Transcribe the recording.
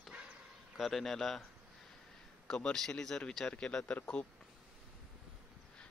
कारण याला कमर्शियली जर विचार केला तर खूप.